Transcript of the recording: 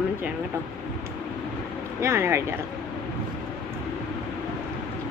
Comment ചെയ്യണം കേട്ടോ. ഞാൻ അങ്ങനെ കഴിക്കാറ്.